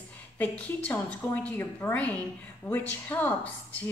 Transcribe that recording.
The ketones go into your brain, which helps to